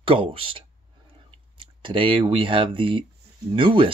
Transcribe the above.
Ghost. Today we have the newest